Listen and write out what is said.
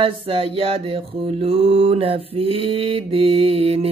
সায়াদখুলুনা ফি দীনি।